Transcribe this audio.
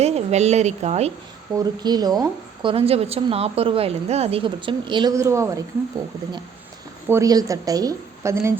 வெள்ளரிக்காய் ஒரு கிலோ குறைஞ்சபட்சம் 40 ரூபாயிலேருந்து அதிகபட்சம் 70 ரூபா வரைக்கும் போகுதுங்க. பொரியல் தட்டை 15.